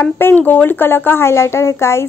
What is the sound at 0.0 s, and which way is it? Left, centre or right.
A woman's voice, left.